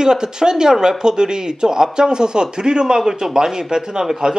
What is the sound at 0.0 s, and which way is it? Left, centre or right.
Speech, right.